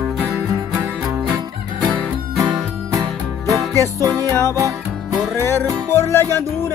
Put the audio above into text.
Yo que soñaba correr por la llanura.